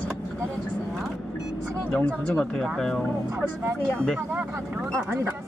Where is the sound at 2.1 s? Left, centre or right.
Centre.